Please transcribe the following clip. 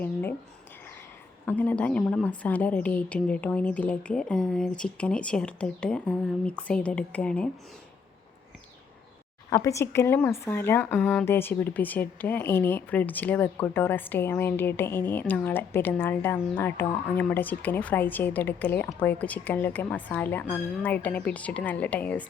ഉണ്ട്. അങ്ങനെ ഇതാ നമ്മുടെ മസാല റെഡി ആയിട്ടുണ്ട് കേട്ടോ. ഇനി ഇതിലേക്ക് ചിക്കന് ചേർത്തിട്ട് മിക്സ് ചെയ്തെടുക്കുകയാണ്. അപ്പോൾ ചിക്കനിൽ മസാല തേച്ച് പിടിപ്പിച്ചിട്ട് ഇനി ഫ്രിഡ്ജിൽ വെക്കും കേട്ടോ, റെസ്റ്റ് ചെയ്യാൻ വേണ്ടിയിട്ട്. ഇനി നാളെ പെരുന്നാളിന്റെ അന്നാട്ടോ നമ്മുടെ ചിക്കന് ഫ്രൈ ചെയ്തെടുക്കൽ. അപ്പോഴേക്കും ചിക്കനിലൊക്കെ മസാല നന്നായിട്ട് തന്നെ പിടിച്ചിട്ട് നല്ല ടേസ്റ്റ്.